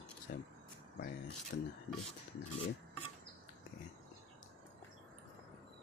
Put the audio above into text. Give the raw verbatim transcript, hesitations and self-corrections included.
Sampai setengah je, setengah dia. Okey.